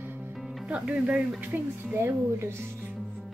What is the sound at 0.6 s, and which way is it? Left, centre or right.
Speech, right.